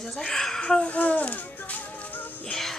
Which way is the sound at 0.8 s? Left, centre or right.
Left.